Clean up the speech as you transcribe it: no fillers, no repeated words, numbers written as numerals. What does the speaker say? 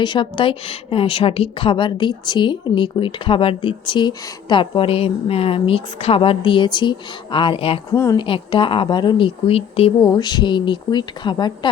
সপ্তাহে সঠিক খাবার দিচ্ছি, লিকুইড খাবার দিচ্ছি, তারপরে মিক্স খাবার দিয়েছি। আর এখন একটা আবারও লিকুইড দেবো, সেই লিকুইড খাবারটা।